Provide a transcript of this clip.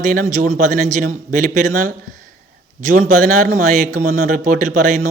ദിനം June 15-നും Balipperunnal June 16-നുമായേക്കുമെന്നും റിപ്പോർട്ടിൽ പറയുന്നു.